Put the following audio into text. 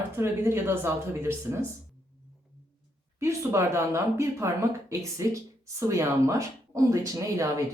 Artırabilir ya da azaltabilirsiniz. Bir su bardağından bir parmak eksik sıvı yağım var. Onu da içine ilave ediyorum.